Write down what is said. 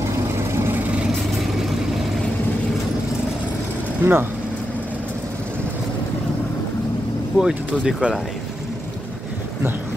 Na. Folytatódik a live. Na.